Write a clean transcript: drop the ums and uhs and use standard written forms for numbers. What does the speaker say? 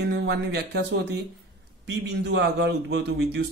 માનની વ્યાખ્યા શું હતી? પી બિંદુ આગળ ઉદ્ભવતું વિદ્યુત.